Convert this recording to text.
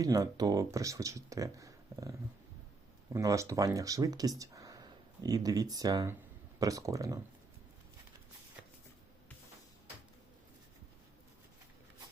То пришвидшуйте в налаштуваннях швидкість і дивіться прискорено.